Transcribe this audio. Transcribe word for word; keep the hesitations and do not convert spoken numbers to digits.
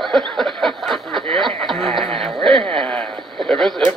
If it's, if